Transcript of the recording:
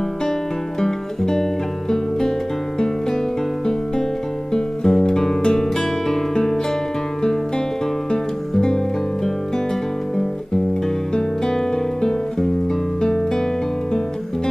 (no speech)